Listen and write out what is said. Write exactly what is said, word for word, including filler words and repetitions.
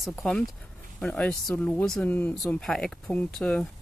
So kommt und euch so lose so ein paar Eckpunkte.